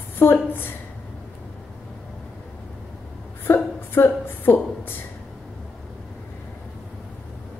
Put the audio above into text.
Foot. F, f, foot.